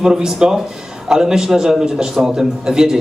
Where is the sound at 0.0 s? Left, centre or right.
Centre.